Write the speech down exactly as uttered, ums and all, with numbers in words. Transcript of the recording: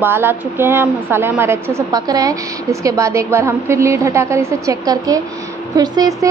उबाल आ चुके हैं, मसाले हमारे अच्छे से पक रहे हैं। इसके बाद एक बार हम फिर लीड हटाकर इसे चेक करके फिर से इसे।